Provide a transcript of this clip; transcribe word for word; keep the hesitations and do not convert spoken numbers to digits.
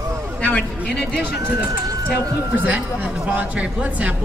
Now, in, in addition to the tail fluke present and the voluntary blood sample,